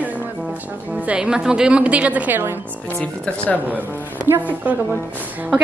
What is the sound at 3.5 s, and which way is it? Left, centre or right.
Speech, right.